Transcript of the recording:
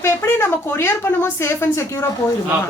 இப்போ எப்படி நம்ம கொரியர் பண்ணும்போது சேஃப் அண்ட் செக்யூரா போயிருமா?